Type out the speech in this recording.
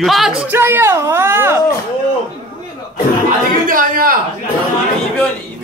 아, 진짜야! 아직 1등 아니야. 이변.